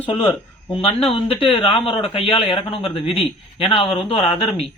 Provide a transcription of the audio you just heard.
சொல்லுவார், உங்க அண்ணன் வந்துட்டு ராமரோட கையால இறக்கணுங்கிறது விதி, ஏன்னா அவர் வந்து ஒரு அதர்மி.